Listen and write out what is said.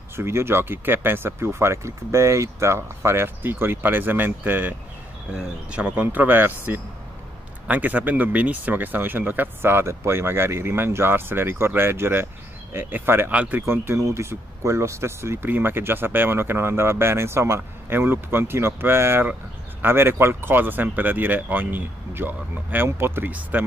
Sui videogiochi, che pensa più a fare clickbait, a fare articoli palesemente diciamo controversi, anche sapendo benissimo che stanno dicendo cazzate, e poi magari rimangiarsele, ricorreggere e fare altri contenuti su quello stesso di prima che già sapevano che non andava bene. Insomma, è un loop continuo per avere qualcosa sempre da dire ogni giorno. È un po' triste.